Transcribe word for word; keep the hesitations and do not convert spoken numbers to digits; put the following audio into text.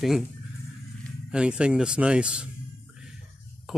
Anything this nice.